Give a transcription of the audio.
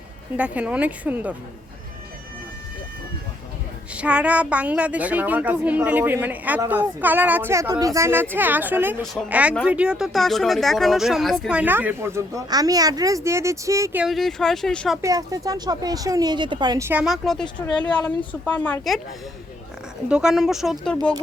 দেখেন অনেক সুন্দর। সারা বাংলাদেশে কিন্তু হোম ডেলিভারি, মানে এত কালার আছে, এত ডিজাইন আছে, আসলে এক ভিডিওতে তো আসলে দেখানো সম্ভব হয় না। আমি অ্যাড্রেস দিয়ে দিচ্ছি, কেউ যদি সরাসরি শপে আসতে চান শপে এসেও নিয়ে যেতে পারেন। শ্যামা cloth store, railway Alamin super market, দোকান নম্বর 70, বগুড়া।